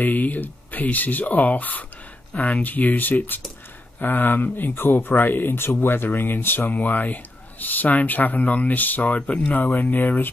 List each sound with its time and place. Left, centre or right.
0.0 s speech: left
9.2 s speech: centre
9.8 s speech: left